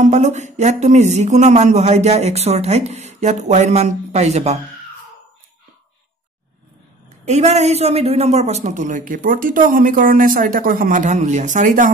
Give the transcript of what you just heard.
পালো। ইয়াত তুমি যিকোনো মান বহাই দিয়া এক্সৰ ঠাইত, ইয়াত ৱাইৰ মান পাই যাবা। এইবাৰ আহিছো আমি 2 নম্বৰ প্ৰশ্নটোলৈকে। প্ৰতিটো সমীকৰণে চাৰিটাকৈ সমাধান উলিয়া। চাৰিটা।